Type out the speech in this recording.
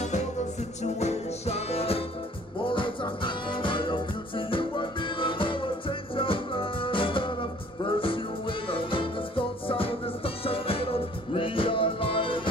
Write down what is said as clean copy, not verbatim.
For the situation, more out of hand. I appeal to you, I need a moral change of plan. Instead of pursuing this called self-destruction, I don't realize.